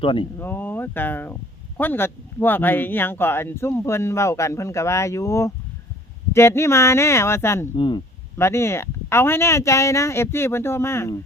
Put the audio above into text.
ตัวนี้ โอ้ยก็คนก็พวกไอ้อิหยังก็อันซุ่มเพิ่นเว้ากันเพิ่นก็ว่าอยู่7นี่มาแน่ว่าซั่น อืม บัดนี้เอาให้แน่ใจนะ FC เพิ่นโทรมา